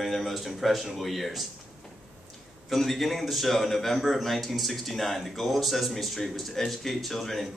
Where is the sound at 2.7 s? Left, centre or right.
Centre.